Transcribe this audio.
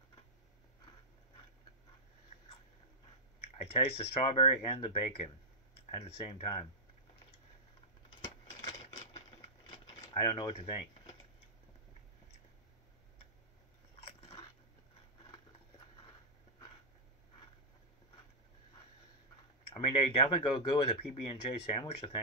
I taste the strawberry and the bacon at the same time. I don't know what to think. I mean, they definitely go good with a PB&J sandwich, I think.